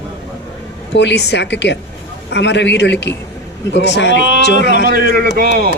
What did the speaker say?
Police శాఖకి అమరవీరులకి ఇంకొకసారి జోహార్. అమరవీరులకు.